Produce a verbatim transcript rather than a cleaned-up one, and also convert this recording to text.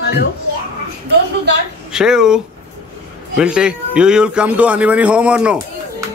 Hello. Don't do that. Shehu, will take you. You will come to Honey Bunny home or no?